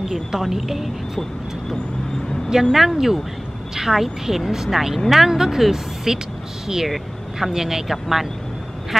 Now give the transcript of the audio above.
เย็นตอนนี้เอ๊ะฝนมันจะตก ยังนั่งอยู่ใช้ tense ไหนนั่งก็คือ sit here ทำยังไงกับมัน